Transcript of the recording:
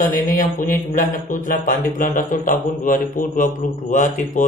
Ini yang punya jumlah neptu 8 di bulan Rasul tahun 2022 tipe.